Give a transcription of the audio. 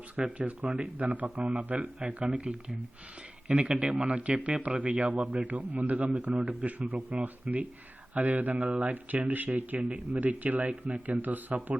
Subscribe చేసుకోండి. దాని పక్కన ఉన్న బెల్ ఐకాన్ని క్లిక్ చేయండి. ఎందుకంటే మనం చెప్పే ప్రతి జాబ్ అప్డేటు ముందుగా మీకు నోటిఫికేషన్ రూపంలో వస్తుంది. అదేవిధంగా లైక్ చేయండి, షేర్ చేయండి. మీరు ఇచ్చే లైక్ నాకు ఎంతో సపోర్ట్.